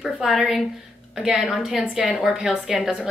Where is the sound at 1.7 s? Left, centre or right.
Centre.